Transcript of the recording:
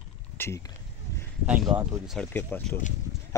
ٹھیک ہے۔ ایں گاں توں جی سڑکے پاس توں۔